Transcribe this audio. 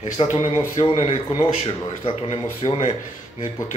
È stata un'emozione nel conoscerlo, è stata un'emozione nel poter.